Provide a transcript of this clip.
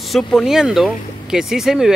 Suponiendo que sí se me